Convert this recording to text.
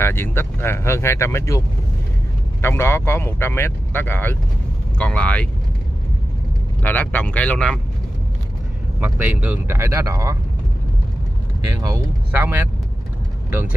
Diện tích hơn 200 m², trong đó có 100 m đất ở, còn lại là đất trồng cây lâu năm. Mặt tiền đường trải đá đỏ, hiện hữu 6 m, đường xe.